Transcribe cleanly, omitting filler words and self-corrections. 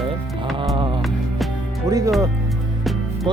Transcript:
아, 우리 그.